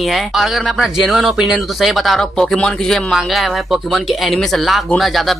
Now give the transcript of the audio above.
है। और अगर मैं अपना जेन्युइन ओपिनियन दूं तो सही बता रहा हूँ, पोकेमॉन की जो मांगा है भाई पोकेमॉन के एनिमे से लाख गुना ज्यादा।